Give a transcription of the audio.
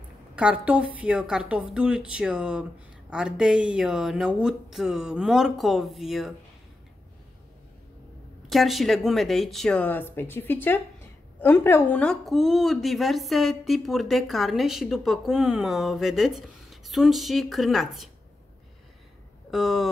Cartofi, cartofi dulci, ardei, năut, morcovi, chiar și legume de aici specifice, împreună cu diverse tipuri de carne și, după cum vedeți, sunt și cârnați.